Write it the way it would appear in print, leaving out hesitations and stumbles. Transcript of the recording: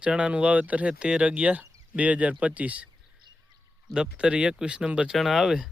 ચણાનું વાવેતર છે 13/11/2025. દફતરી 21 નંબર ચણા આવે.